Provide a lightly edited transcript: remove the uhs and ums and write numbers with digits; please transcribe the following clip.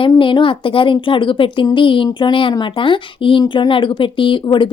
నేను అత్తగారి ఇంట్లో అడుగుపెట్టింది ఈ ఇంట్లోనే అనమాట. ఈ ఇంట్లోనే అడుగుపెట్టి.